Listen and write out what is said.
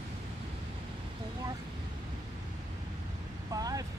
4, 5.